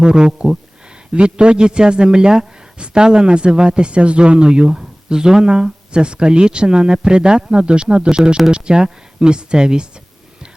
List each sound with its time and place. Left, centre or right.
0.0 s a man's voice: centre